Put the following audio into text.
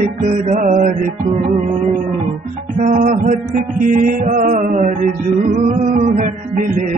करार को, राहत की आरज़ू है दिले।